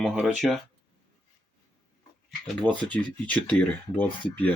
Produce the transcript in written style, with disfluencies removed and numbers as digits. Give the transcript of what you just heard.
Магарача 24, 25.